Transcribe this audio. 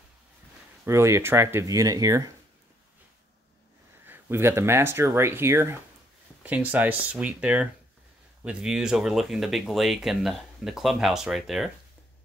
Really attractive unit here. We've got the master right here, king size suite there with views overlooking the big lake and the clubhouse right there.